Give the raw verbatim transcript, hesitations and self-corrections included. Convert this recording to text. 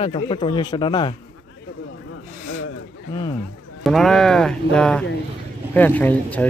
Trong cái chỗ như sau đó nè. Ừ, nó nè, giờ cái chạy chạy.